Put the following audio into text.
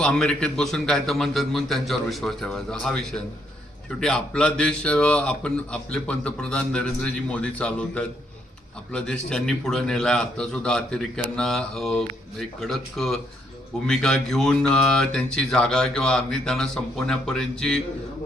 अमेरिकेत बसून काय तर म्हणतात म्हणून त्यांच्यावर विश्वास ठेवायचा हा विषय नाही. शेवटी आपला देश आपण आपले पंतप्रधान नरेंद्रजी मोदी चालवतात. आपला देश त्यांनी पुढे नेला आहे. आत्तासुद्धा अतिरेक्यांना एक कडक भूमिका घेऊन त्यांची जागा किंवा अगदी त्यांना संपवण्यापर्यंतची.